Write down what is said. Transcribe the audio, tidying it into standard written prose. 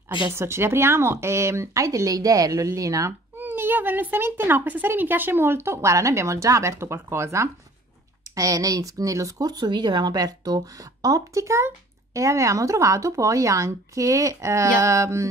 Adesso ci riapriamo. E hai delle idee, Lollina? Io onestamente no, questa serie mi piace molto. Guarda, noi abbiamo già aperto qualcosa. Nello scorso video avevamo aperto Optical e avevamo trovato poi anche.